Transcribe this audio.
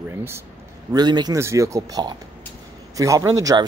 Rims, really making this vehicle pop. If we hop into the driver's